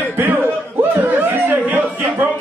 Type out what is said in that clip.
Bill. Get your hips, get broke.